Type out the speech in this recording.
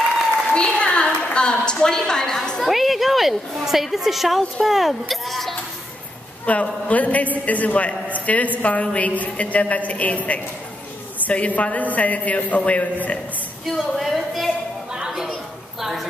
We have 25 Where are you going? Say, this is Charlotte's Web. Well, Olympics is what? Students scholar week and never to anything. So your father decided to do away with it. Do away with it? Louder.